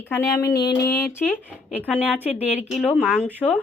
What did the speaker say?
এখানে আমি নিয়ে নিয়েছি, এখানে আছে 1.5 কিলো মাংস।